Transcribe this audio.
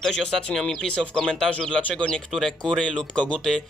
Ktoś ostatnio mi pisał w komentarzu, dlaczego niektóre kury lub koguty